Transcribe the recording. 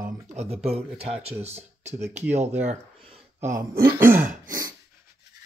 of the boat attaches to the keel there.